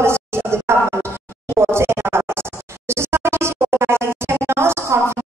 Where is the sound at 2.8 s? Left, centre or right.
Right.